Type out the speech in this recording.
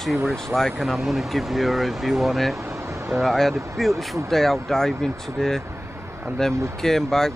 See what it's like, and I'm going to give you a review on it. I had a beautiful day out diving today, and then we came back.